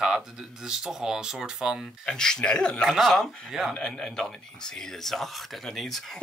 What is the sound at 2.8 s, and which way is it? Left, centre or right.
Speech, centre.